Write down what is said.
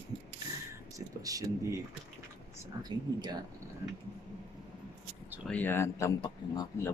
Sitwasyon dito sa aking higaan. So ayan, tampak yung aking.